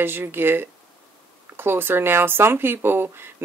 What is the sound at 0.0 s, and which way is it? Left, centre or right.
Speech, right.